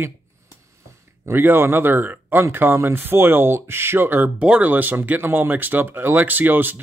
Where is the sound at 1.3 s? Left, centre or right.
Right.